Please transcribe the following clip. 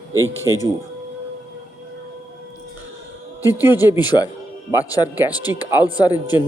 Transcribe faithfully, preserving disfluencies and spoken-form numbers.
এই খেজুর। তৃতীয় যে বিষয়, বাচ্চার গ্যাস্ট্রিক আলসারের জন্য।